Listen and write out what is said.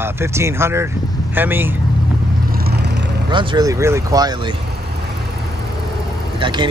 1500 Hemi runs really, really quietly. I can't